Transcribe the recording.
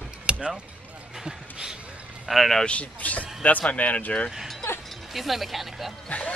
No? I don't know. That's my manager. He's my mechanic, though.